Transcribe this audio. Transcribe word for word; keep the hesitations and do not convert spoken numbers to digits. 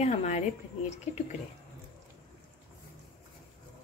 हमारे पनीर के टुकड़े।